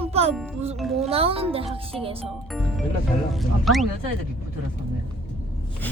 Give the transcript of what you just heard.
오빠 뭐 나오는데 학식에서? 맨날 달라. 아, 방금 여자애들 이쁘더라, 선우야.